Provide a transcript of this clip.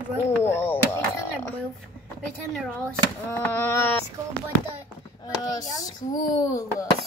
School. Pretend they're both. Pretend they're all school, but the young school.